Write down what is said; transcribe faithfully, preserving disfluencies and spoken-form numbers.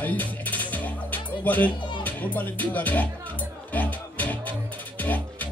What about the, what about the do that?